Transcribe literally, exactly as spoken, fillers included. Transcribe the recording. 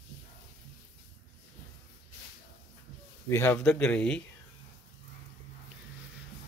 We have the gray.